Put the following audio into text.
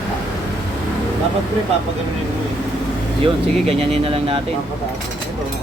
Dapat pre, papaganunin mo eh. Yun, sige, ganyanin na lang natin. Papataas. Ito, ano.